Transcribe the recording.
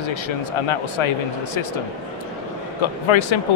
Positions, and that will save into the system. Got very simple.